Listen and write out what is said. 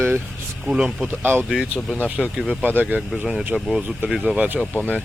Z kulą pod Audi, co by na wszelki wypadek, jakby żonie trzeba było zutylizować opony.